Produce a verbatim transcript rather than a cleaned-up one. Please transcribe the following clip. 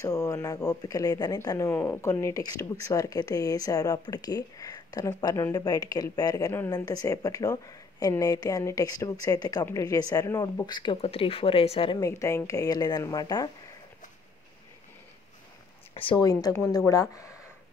So నాకు ఓపిక లేదని తను కొన్ని టెక్స్ట్ బుక్స్ వరకు అయితే వేశారు. అప్పటికి తనకు పని నుండి బయటికి వెళ్ళిపోయారు. కానీ ఉన్నంతసేపట్లో ఎన్నైతే అన్ని టెక్స్ట్ బుక్స్ అయితే కంప్లీట్ చేశారు. నోట్ బుక్స్కి ఒక త్రీ ఫోర్ వేశారు, మిగతా ఇంకా వేయలేదనమాట. సో ఇంతకుముందు కూడా.